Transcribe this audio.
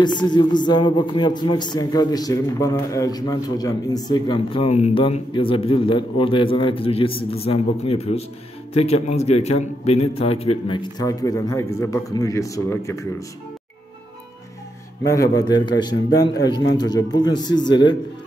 Ücretsiz yıldızname bakımı yaptırmak isteyen kardeşlerim bana Ercüment Hocam Instagram kanalından yazabilirler. Orada yazan herkese ücretsiz yıldızname bakımı yapıyoruz. Tek yapmanız gereken beni takip etmek. Takip eden herkese bakımı ücretsiz olarak yapıyoruz. Merhaba değerli kardeşlerim, ben Ercüment Hoca. Bugün sizlere